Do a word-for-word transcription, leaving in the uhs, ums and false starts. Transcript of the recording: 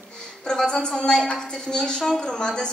Prowadzącą najaktywniejszą gromadę.